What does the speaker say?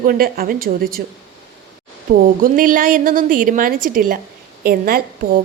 കൊണ്ട് അവൻ ചോദിച്ചു. പോകുന്നില്ല എന്നൊന്നും തീരുമാനിച്ചിട്ടില്ല. എന്നാൽ.